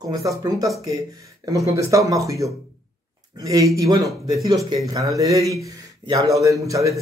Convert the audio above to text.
Con estas preguntas que hemos contestado Majo y yo. Y bueno, deciros que el canal de Dedi, ya he hablado de él muchas veces.